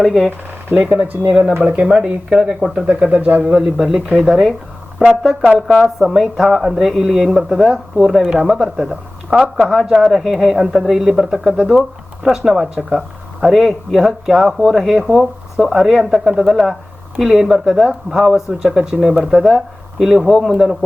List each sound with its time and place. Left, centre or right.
0.0 s speech: centre
0.3 s a sound: right
1.0 s speech: right
1.6 s speech: centre
2.8 s speech: right
3.5 s speech: centre
5.5 s speech: centre
9.9 s speech: centre